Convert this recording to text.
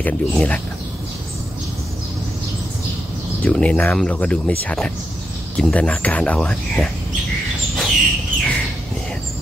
กันอยู่นี่แหละ อยู่ในน้ำเราก็ดูไม่ชัดฮะ จินตนาการเอาฮะ นี่